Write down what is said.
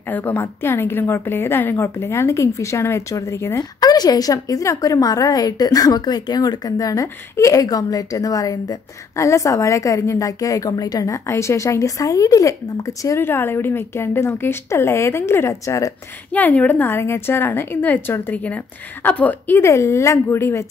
അതിപ്പോൾ മത്തിയാണെങ്കിലും കുഴപ്പമില്ല, ഏതായാലും കുഴപ്പമില്ല. ഞാൻ കിങ് ഫിഷാണ് വെച്ച് കൊടുത്തിരിക്കുന്നത്. അതിനുശേഷം ഇതിനൊക്കെ ഒരു മറയായിട്ട് നമുക്ക് വെക്കാൻ കൊടുക്കുന്നതാണ് ഈ എഗ് ഓംലെറ്റ് എന്ന് പറയുന്നത്. നല്ല സവാളയൊക്കെ അരിഞ്ഞുണ്ടാക്കിയ എഗ് ഓംലെറ്റ് ആണ്. അതിനുശേഷം അതിന്റെ സൈഡിൽ നമുക്ക് ചെറിയൊരാളെ കൂടി വെക്കാണ്ട് നമുക്ക് ഇഷ്ടമുള്ള ഏതെങ്കിലും ഒരു അച്ചാർ, ഞാനിവിടെ നാരങ്ങ അച്ചാറാണ് ഇന്ന് വെച്ച് കൊടുത്തിരിക്കുന്നത്. അപ്പോൾ ഇതെല്ലാം കൂടി വെച്ച്